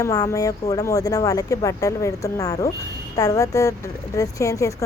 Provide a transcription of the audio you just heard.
మామయ్య కూడా వదిన వాళ్ళకి బట్టలు పెడుతున్నారు. తర్వాత డ్రెస్ చేంజ్ చేసుకుని.